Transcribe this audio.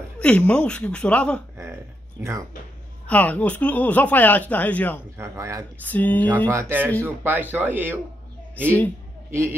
Irmãos que costurava? É, não. Ah, os alfaiates da região. Os alfaiates. Sim. Os alfaiates era seu pai, só eu. Sim.